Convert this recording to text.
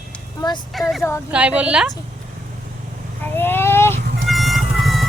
मस्त जॉगिंग. काय बोलला? अरे.